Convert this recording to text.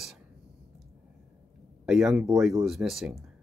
A young boy goes missing.